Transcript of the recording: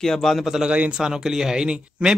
किया, बाद में पता लगा ये इंसानों के लिए है ही नहीं। मैं।